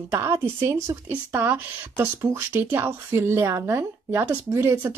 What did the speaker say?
Da, die Sehnsucht ist da. Das Buch steht ja auch für Lernen. Ja, das würde jetzt